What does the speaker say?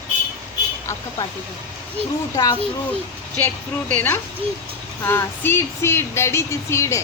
अक्का party fruit, हा fruit, Jack fruit आहे ना? हा, seed, seed daddy, ती सीड आहे.